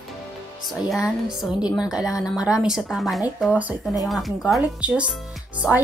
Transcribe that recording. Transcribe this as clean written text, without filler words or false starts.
So, ayan. So, hindi man kailangan ng marami. So, tama na ito. So, ito na yung aking garlic juice. So, I